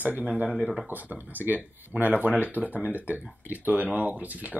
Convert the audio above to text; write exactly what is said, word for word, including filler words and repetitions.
Que me dan ganas de leer otras cosas también. Así que una de las buenas lecturas también de este año, Cristo de nuevo crucificado.